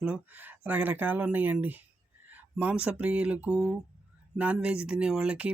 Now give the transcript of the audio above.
రకరకాలు ఉన్నాయండి. మాంసప్రియులకు, non veg తినే వాళ్ళకి.